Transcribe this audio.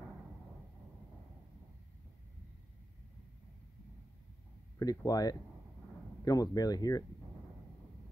Pretty quiet. You can almost barely hear it.